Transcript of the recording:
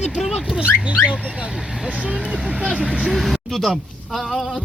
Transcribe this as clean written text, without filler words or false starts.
Права, курва. Я вам покажу. А що ви мені покажете? Що ви мені додам? А